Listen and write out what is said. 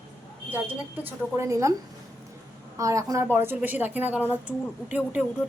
যার জন্য একটু ছোট করে নিলাম। আর এখন আর বড় চুল বেশি রাখি না, কারণ চুল উঠে উঠে উঠে।